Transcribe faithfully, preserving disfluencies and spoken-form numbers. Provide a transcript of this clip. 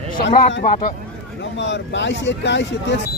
सम्राटबाट। Number बाइस एक्काइस त्यस।